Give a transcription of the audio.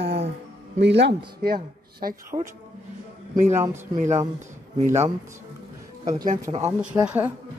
Miland, ja, zei ik het goed? Miland, Miland, Miland. Ik kan de klemtoon anders leggen.